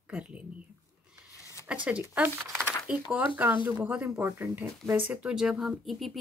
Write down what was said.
कर लेनी है। अच्छा जी, अब एक और काम जो बहुत इम्पॉर्टेंट है, वैसे तो जब हम EPP